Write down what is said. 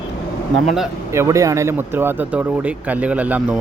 നമ്മൾ എവിടെയാണേലും ഉത്തരവാദിത്തത്തോടു കൂടി കല്ലുകളെല്ലാം.